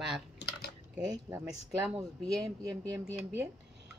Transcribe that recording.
¿Okay? La mezclamos bien, bien, bien, bien, bien.